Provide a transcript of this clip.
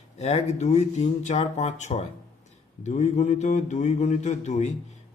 1, 2, 3, 4, 5, 6, 2 গুণিত 2 গুণিত 2।